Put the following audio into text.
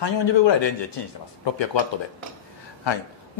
3、40秒ぐらいレンジでチンしてます。600ワットで。はい。